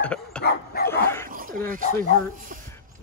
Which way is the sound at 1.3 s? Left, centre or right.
Right.